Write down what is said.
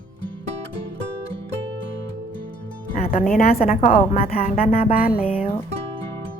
ตอนนี้นะสนะก็ออกมาทางด้านหน้าบ้านแล้ว